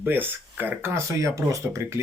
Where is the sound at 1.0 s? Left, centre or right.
Right.